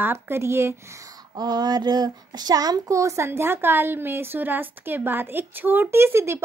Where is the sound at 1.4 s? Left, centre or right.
Right.